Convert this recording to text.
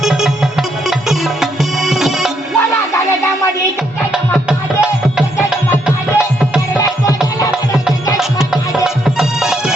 கனகமணி கங்கையம்மா தாயே, கங்கையம்மா தாயே, கடலை கோதல கங்கையம்மா தாயே.